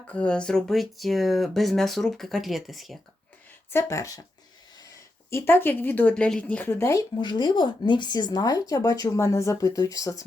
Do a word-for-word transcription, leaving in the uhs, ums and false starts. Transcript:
Зробити без м'ясорубки котлети з хека. Це перше. І так як відео для літніх людей, можливо, не всі знають, я бачу, в мене запитують в соцмережах.